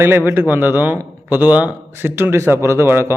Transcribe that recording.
காலையில் வீட்டுக்கு வந்ததும் பொதுவாக சிற்றுண்டி சாப்பிட்றது வழக்கம்.